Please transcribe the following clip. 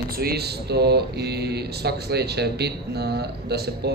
Isto i svaka sledeća je bitna da se.